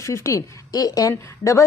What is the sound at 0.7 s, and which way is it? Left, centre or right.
Speech, left.